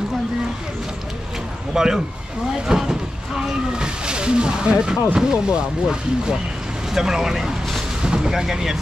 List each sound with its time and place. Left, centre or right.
1.7 s speech: centre